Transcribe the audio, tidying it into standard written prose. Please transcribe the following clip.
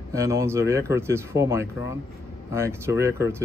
And on the record is 4 micron. Actual record.